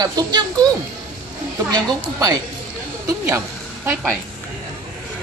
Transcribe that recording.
Tom yam goong. Tom yam goong กุ้งไป Tom yam, pai pai.